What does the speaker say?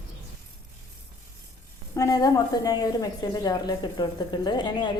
അങ്ങനെ ഇത് മൊത്തം ഞാൻ ഈ ഒരു മിക്സീന്റെ ജാറിലേക്ക് ഇട്ട് കൊടുത്തിട്ടുണ്ട്. ഇനി ഒരു